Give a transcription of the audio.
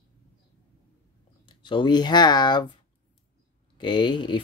So we have, okay, if